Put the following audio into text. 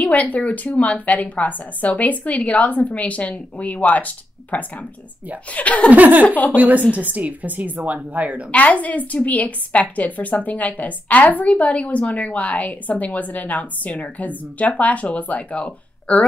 Went through a 2-month vetting process. So basically, to get all this information, we watched press conferences. Yeah. We listened to Steve because he's the one who hired him. As is to be expected for something like this. Everybody was wondering why something wasn't announced sooner because Jeff Blashill was like, oh,